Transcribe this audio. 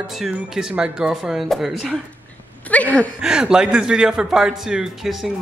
Two, kissing my girlfriend. Or like this video for part 2, kissing.